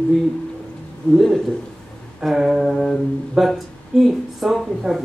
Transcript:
Be limited. But if something happens,